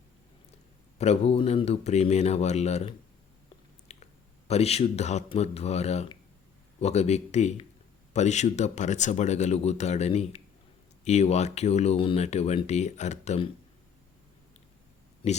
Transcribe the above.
ప్రభువునందు ప్రియమైన వాళ్ళారా, పరిశుద్ధాత్మ ద్వారా ఒక వ్యక్తి పరిశుద్ధపరచబడగలుగుతాడని ఈ వాక్యంలో ఉన్నటువంటి అర్థం.